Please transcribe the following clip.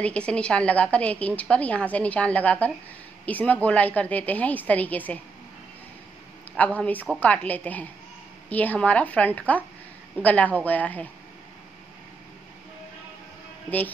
तरीके से निशान लगाकर 1 इंच पर यहाँ से निशान लगाकर इसमें गोलाई कर देते हैं इस तरीके से। अब हम इसको काट लेते हैं। ये हमारा फ्रंट का गला हो गया है। देखिए।